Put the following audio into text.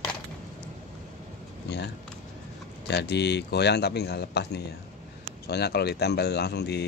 Ya, jadi goyang tapi nggak lepas nih ya. Soalnya kalau ditempel langsung di